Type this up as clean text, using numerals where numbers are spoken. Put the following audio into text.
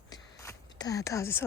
Bir tane taze.